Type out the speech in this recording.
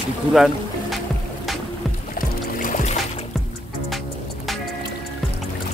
Liburan.